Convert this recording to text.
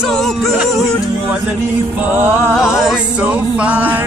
So good, wasn't he fine? Oh, so fine.